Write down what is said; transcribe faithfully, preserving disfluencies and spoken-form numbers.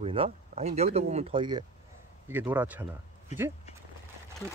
보이나? 아니, 여기다 보면 더 이게 이게 노랗잖아. 그지?